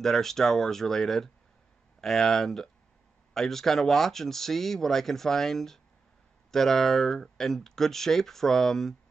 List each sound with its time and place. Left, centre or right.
0.0 s speech: centre